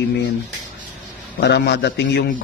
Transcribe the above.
Para madating yung